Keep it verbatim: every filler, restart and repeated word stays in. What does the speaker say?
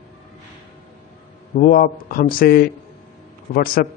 वो आप हमसे व्हाट्सएप।